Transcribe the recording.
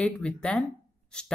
With an.